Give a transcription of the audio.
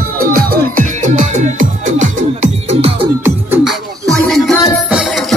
Boys and girls.